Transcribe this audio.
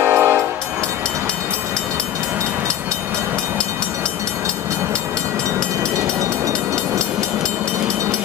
(no speech)